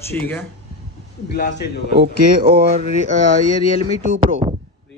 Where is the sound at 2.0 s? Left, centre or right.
Right.